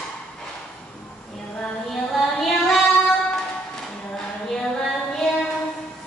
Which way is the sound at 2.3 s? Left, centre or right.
Centre.